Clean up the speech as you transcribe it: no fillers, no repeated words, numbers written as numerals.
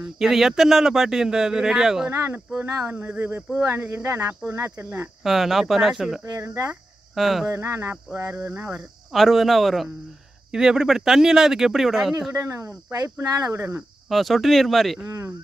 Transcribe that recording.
இது எத்தனை நாளில் பாட்டி இந்த இது ரெடி ஆகும்? 40 நாள் 30 நாள் ஒன்று. இது பூ அணிஞ்சிருந்தா 40 நாள் செல்லும். 40 நாள் செல்லும். இருந்தால் 50 நாள் 40 60 நாள் வரும். 60 நாள் வரும். இது எப்படி பாட்டி தண்ணிலாம் இதுக்கு எப்படி விடணும்? தண்ணி விடணும், பைப்புனால விடணும். சொட்டு நீர் மாதிரி. ம்.